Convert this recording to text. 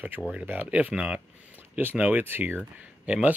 what you're worried about. If not, just know it's here. It must